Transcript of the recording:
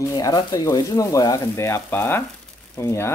알았어. 이거 왜 주는 거야, 근데 아빠? 동이야.